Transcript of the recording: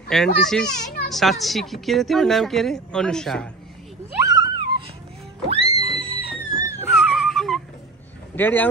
And this is साक्षी, के अरे तिम्रो नाम के अरे? अनुषा। ड्याडी।